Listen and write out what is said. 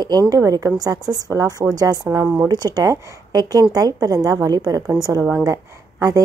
End வரைக்கும் சக்ஸஸ்ஃபுல்லாக பூஜாஸ் எல்லாம் முடிச்சுட்டேன். எக்கென் தை பிறந்தால் வழி பிறக்குன்னு சொல்லுவாங்க. அதே.